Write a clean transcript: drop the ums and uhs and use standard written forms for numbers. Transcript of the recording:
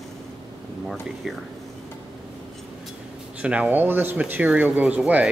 And mark it here. So now all of this material goes away.